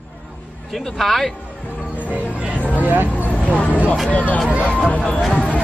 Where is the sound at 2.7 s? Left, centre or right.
Right.